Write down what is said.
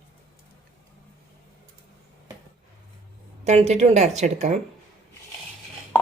തണുത്തിട്ടുണ്ട്, അരച്ചെടുക്കാം.